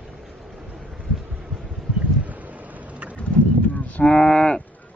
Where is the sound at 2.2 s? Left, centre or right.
Right.